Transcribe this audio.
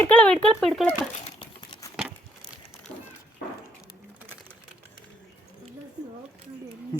ಇಟ್ಕೊಳ್ಳಪ್ಪ, ಇಟ್ಕೊಳ್ಳಪ್ಪ, ಇಟ್ಕೊಳ್ಳಪ್ಪ.